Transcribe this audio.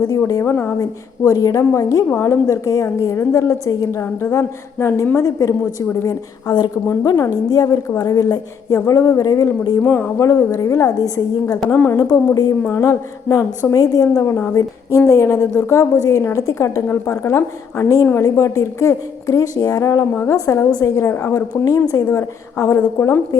தகுதியுடையவன் ஆவேன். ஓர் இடம் வாங்கி வாழும் துர்க்கையை அங்கு எழுந்தருளச் செய்கின்ற அன்றுதான் நான் நிம்மதி பெருமூச்சு விடுவேன். அதற்கு முன்பு நான் இந்தியாவிற்கு வரவில்லை. எவ்வளவு விரைவில் முடியுமோ அவ்வளவு விரைவில் அதை செய்யுங்கள். பணம் அனுப்ப முடியுமானால் நான் சுமை தீர்ந்தவன் ஆவேன். இந்த எனது துர்கா பூஜையை நடத்தி காட்டுங்கள் பார்க்கலாம். அன்னையின் வழிபாட்டிற்கு கிரீஷ் ஏராளமாக செலவு செய்கிறார். அவர் புண்ணியம் செய்தவர். அவரது குலம்.